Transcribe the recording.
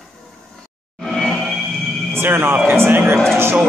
Saranoff gets angry at Mr. Scholl.